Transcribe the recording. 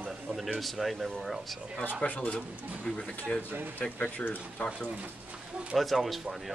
On the news tonight and everywhere else. So. How special is it to be with the kids and take pictures and talk to them? Well, it's always fun.